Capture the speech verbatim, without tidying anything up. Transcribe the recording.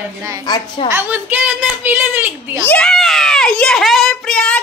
अच्छा। अब उसके अंदर पीले से लिख दिया। ये ये है।